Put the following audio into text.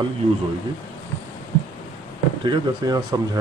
Use होएगी। ठीक है, जैसे यहाँ समझाया।